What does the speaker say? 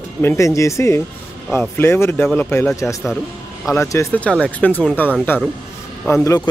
Maintain చేసి ఆ flavour develop అయ్యేలా చేస్తారు. అలా చేస్తే చాలా ఎక్స్పెన్సివ్ ఉంటుంది అంటారు. అందులో.